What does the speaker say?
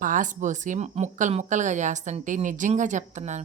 Pass పోసి ముక్కలు ముక్కలుగా చేస్తుంటే నిజంగా చెప్తున్నాను.